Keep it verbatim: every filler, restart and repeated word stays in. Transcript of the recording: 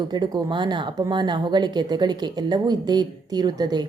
ಕೆಡುಕು, ಮಾನ ಅಪಮಾನ, ಹೊಗಳಿಕೆ ತೆಗಳಿಕೆ ಎಲ್ಲವೂ ಇದ್ದೇ ತೀರುತ್ತದೆ.